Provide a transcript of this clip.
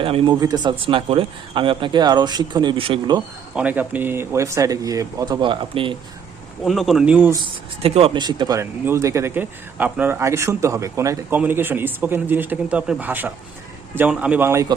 আমি মুভিতে সার্চ না করে আমি আপনাকে আরও শিক্ষণীয় বিষয়গুলো অনেক আপনি ওয়েবসাইটে গিয়ে অথবা আপনি অন্য কোনো নিউজ থেকেও আপনি শিখতে পারেন। নিউজ দেখে দেখে আপনার আগে শুনতে হবে কোনো একটা কমিউনিকেশন, স্পোকেন জিনিসটা কিন্তু আপনার ভাষা। যেমন আমি বাংলায় কথা।